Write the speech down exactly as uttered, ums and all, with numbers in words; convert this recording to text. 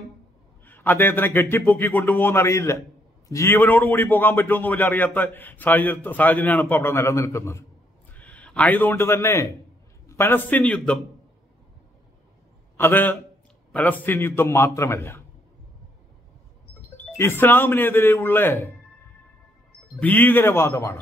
അദ്ദേഹത്തിനെ കെട്ടിപ്പൊക്കി കൊണ്ടുപോകുമെന്നറിയില്ല. ജീവനോടുകൂടി പോകാൻ പറ്റുമെന്ന് പോലും അറിയാത്ത സാഹചര്യ സാഹചര്യമാണ് ഇപ്പോൾ അവിടെ നിലനിൽക്കുന്നത്. ആയതുകൊണ്ട് തന്നെ പലസ്തീൻ യുദ്ധം അത് പലസ്തീൻ യുദ്ധം മാത്രമല്ല, ഇസ്ലാമിനെതിരെയുള്ള ഭീകരവാദമാണ്.